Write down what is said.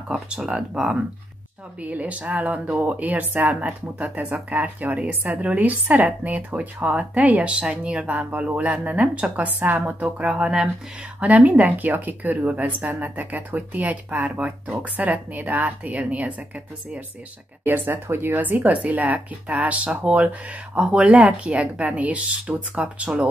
Kapcsolatban. Stabil és állandó érzelmet mutat ez a kártya a részedről is. Szeretnéd, hogyha teljesen nyilvánvaló lenne, nem csak a számotokra, hanem mindenki, aki körülvesz benneteket, hogy ti egy pár vagytok. Szeretnéd átélni ezeket az érzéseket. Érzed, hogy ő az igazi lelkitárs, ahol lelkiekben is tudsz kapcsolódni.